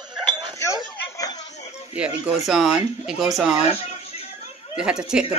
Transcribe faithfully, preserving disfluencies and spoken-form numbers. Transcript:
Yeah, it goes on. It goes on. They had to take the